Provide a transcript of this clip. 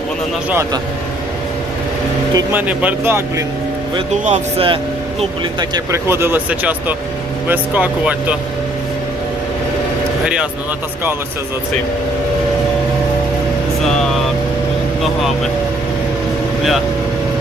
Вона нажата. Тут в мене бардак, блін, видував все. Ну, блін, так як приходилося часто вискакувати, то грязно натаскалося за цим. За ногами. Бля.